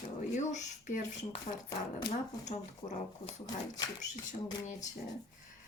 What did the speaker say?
Już w pierwszym kwartale, na początku roku, słuchajcie, przyciągniecie.